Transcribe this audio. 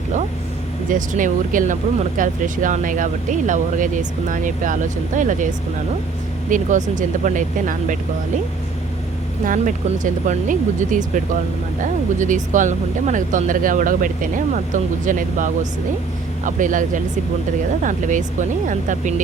Just నేను ఊరికి వెళ్ళినప్పుడు మునక్కాయలు ఫ్రెష్గా ఉన్నాయి కాబట్టి ఇలా ఊరగాయ చేసుకుందాం అని చెప్పి ఆలోచనతో ఇలా చేసుకున్నాను. దీనికోసం చింతపండు అయితే నానబెట్టుకోవాలి. నానబెట్టుకున్న చింతపండుని గుజ్జు తీసి పెట్టుకోవాలన్నమాట. గుజ్జు తీసుకోవాలనుకుంటే మనకు తొందరగా ఉడకబెడితేనే మొత్తం గుజ్జు అనేది బాగా వస్తుంది. అప్పుడు ఇలా జల్లిసిబ్బు ఉంటుంది కదా, దాంట్లో వేసుకొని అంతా పిండి.